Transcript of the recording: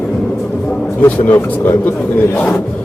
Нижче не опускаю. Тут не рішення.